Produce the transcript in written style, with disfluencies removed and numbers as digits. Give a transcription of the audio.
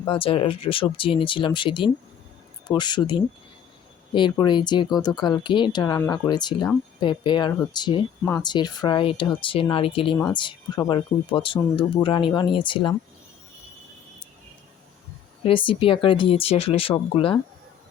বাজার সবজি এনেছিলাম সেদিন, পরশু দিন। এরপরে এই যে গতকালকে এটা রান্না করেছিলাম পেঁপে আর হচ্ছে মাছের ফ্রাই। এটা হচ্ছে নারিকেলি মাছ, সবার খুবই পছন্দ, বুরানি বানিয়েছিলাম। রেসিপি আকারে দিয়েছি আসলে সবগুলা।